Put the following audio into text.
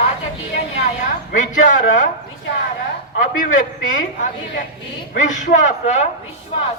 ರಾಜಕೀಯ ನ್ಯಾಯ, ವಿಚಾರ, ವಿಚಾರ, ಅಭಿವ್ಯಕ್ತಿ, ಅಭಿವ್ಯಕ್ತಿ, ವಿಶ್ವಾಸ. ವಿಶ್ವಾಸ.